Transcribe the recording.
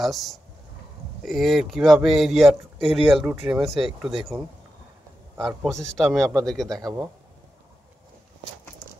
গাছ এর কিভাবে এরিয়াল রুট নেমেছে একটু দেখুন, আর প্রসেসটা আমি আপনাদেরকে দেখাবো।